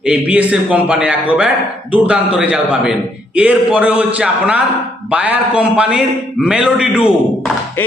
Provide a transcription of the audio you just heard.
এই BSF company Acrobat দুর্দান্ত result পাবেন। এরপরে হচ্ছে আপনার বায়ার কোম্পানির মেলোডি do.